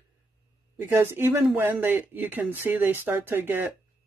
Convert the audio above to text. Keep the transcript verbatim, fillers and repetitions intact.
Because even when they, you can see they start to get